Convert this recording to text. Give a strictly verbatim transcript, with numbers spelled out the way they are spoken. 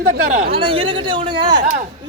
சொந்தக்காரன். அட இருக்கட்டும் விடுங்க.